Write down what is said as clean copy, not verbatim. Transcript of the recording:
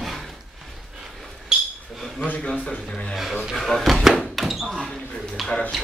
Ножики у нас тоже не меняют, а вот палки не привыкли. Хорошо.